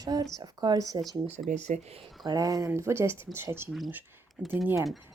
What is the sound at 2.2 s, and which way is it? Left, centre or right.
Speech, right.